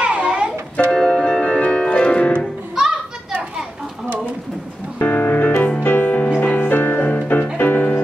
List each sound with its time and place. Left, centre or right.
0.0 s music: right
0.9 s music: centre
2.7 s children playing: centre
4.9 s music: left